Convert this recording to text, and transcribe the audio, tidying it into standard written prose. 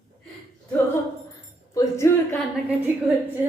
তো প্রচুর কান্নাকাটি করছে।